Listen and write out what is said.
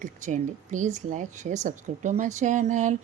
Click చేయండి. Please like, share, subscribe to my channel.